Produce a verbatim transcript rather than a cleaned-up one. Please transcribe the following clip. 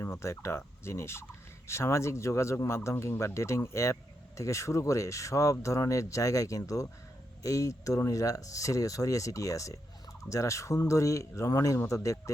মতো একটা জিনিস। সামাজিক যোগাযোগ মাধ্যম কিংবা ডেটিং অ্যাপ থেকে শুরু করে সব ধরনের জায়গায় কিন্তু এই তরুণীরা ছড়িয়ে ছিটিয়ে আছে, যারা সুন্দরী রমণীর মতো দেখতে।